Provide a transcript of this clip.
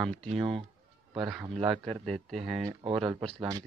कामतियों पर हमला कर देते हैं और अल्प अरसलान।